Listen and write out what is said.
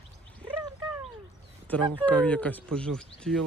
Травка якась пожовтіла.